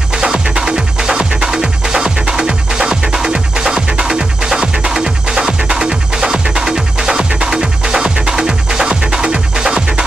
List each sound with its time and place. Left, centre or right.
0.1 s music: centre